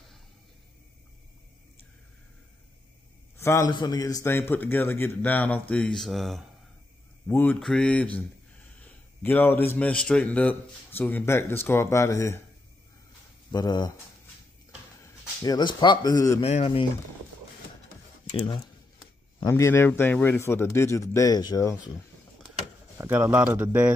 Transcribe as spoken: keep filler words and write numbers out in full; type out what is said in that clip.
Finally finna get this thing put together, get it down off these uh, wood cribs and get all this mess straightened up so we can back this car up out of here. But uh, yeah, let's pop the hood, man. I mean, you know, I'm getting everything ready for the digital dash, y'all. So I got a lot of the dash.